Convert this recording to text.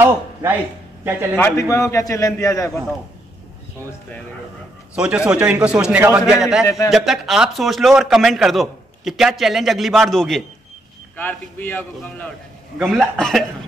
आओ गाइस, क्या चैलेंज कार्तिक भाई को क्या चैलेंज दिया जाए बताओ। सोचते हैं। सोचो सोचो, इनको सोचने का वक्त दिया जाता है। जब तक आप सोच लो और कमेंट कर दो कि क्या चैलेंज अगली बार दोगे। कार्तिक भैया को गमला उठाने। गमला।